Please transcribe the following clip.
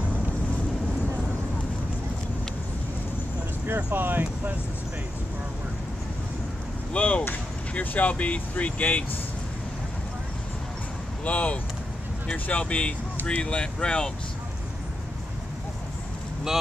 Let us purify and cleanse the space for our work. Lo, here shall be three gates. Lo, here shall be three realms. Lo,